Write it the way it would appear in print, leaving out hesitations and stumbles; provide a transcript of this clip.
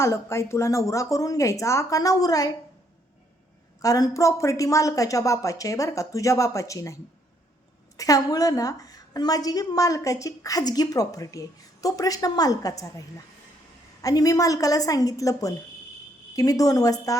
मालक काय तुला नवरा करून घ्यायचा का नवरा आहे? कारण प्रॉपर्टी मालकाच्या बापाची आहे बरं का, तुझ्या बापाची नाही. त्यामुळं ना, आणि माझी मालकाची खाजगी प्रॉपर्टी आहे, तो प्रश्न मालकाचा राहिला. आणि मी मालकाला सांगितलं पण की मी 2 वाजता.